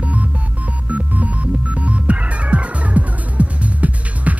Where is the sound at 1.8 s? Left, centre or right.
Right.